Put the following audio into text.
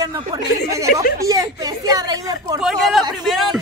Por reírme de vos y empecé a reírme por Porque lo primero